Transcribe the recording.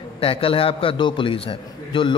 Tackle है आपका, 2 pulleys है। जो।